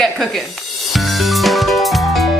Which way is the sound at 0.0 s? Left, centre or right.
Centre.